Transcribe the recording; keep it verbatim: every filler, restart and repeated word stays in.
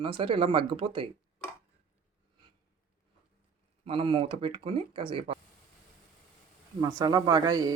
సరే ఇలా మగ్గిపోతాయి. మనం మూత పెట్టుకుని కాసేపు మసాలా బాగా.